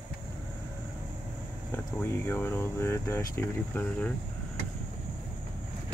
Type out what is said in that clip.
Got the way you go with all the dash DVD player there.